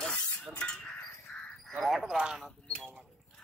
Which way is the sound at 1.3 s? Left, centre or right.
Centre.